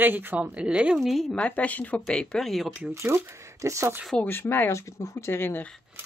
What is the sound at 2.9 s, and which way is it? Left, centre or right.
Speech, right.